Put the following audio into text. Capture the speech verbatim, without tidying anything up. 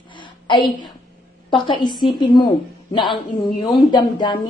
Ay pakaisipin mo na ang inyong damdamin.